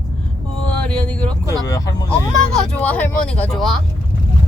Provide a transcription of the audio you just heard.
우와, 리안이 그렇구나. 근데 왜 할머니? 엄마가 좋아, 할머니가 좋아?